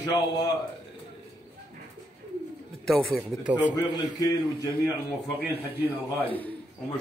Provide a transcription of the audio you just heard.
شاء الله. بالتوفيق بالتوفيق. التوفيق للكل والجميع، موفقين حجينا الغالي.